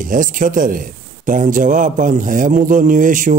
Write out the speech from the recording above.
ہیس کھیوتے رے۔ تان جوابان ہیہ موڑو نیویشیو۔